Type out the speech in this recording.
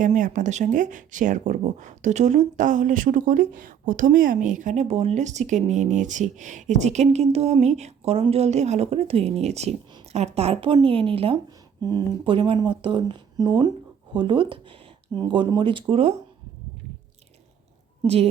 আমি আপনাদের সঙ্গে শেয়ার করব। তো চলুন তাহলে শুরু করি। প্রথমে আমি এখানে বোনলেস চিকেন নিয়ে নিয়েছি। এই চিকেন কিন্তু আমি গরম জল দিয়ে ভালো করে ধুয়ে নিয়েছি। আর তারপর নিয়ে নিলাম পরিমাণ মতো নুন, হলুদ, গোলমরিচ গুঁড়ো, জিরে।